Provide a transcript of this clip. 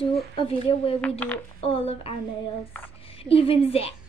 Do a video where we do all of our nails, even that.